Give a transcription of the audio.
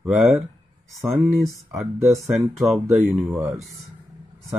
Where sun is at the center of the universe.